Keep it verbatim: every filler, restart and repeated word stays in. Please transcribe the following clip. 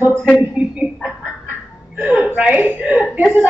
Right? This is